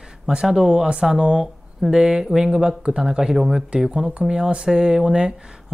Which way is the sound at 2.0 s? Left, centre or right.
Right.